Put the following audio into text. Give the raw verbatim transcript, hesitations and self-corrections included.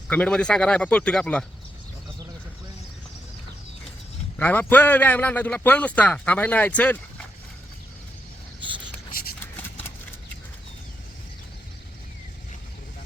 कमेंटमध्ये सांगा रायबा पळतोय का आपला? रायबा पळ, व्यायाम लागलाय तुला, पळ नुसता, थांबाय नाही, चल.